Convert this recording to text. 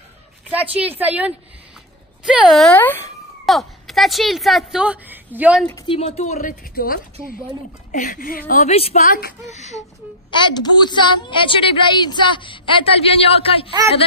Këta çelësa janë të... Oh, këta çelësa këtu janë këti motorit këtu. O, veç pak. E të Buca, e Qërë Ibrahimca, e të Albion Jakaj, edhe.